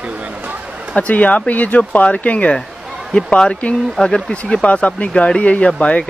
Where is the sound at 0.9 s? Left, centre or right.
Left.